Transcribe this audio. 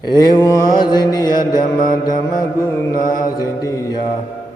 Evaṃ acintiyadhammaṃ dhammaguṇaṃ acintiyā.